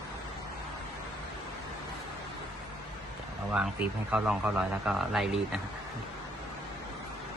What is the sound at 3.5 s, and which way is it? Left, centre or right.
A man's voice, centre.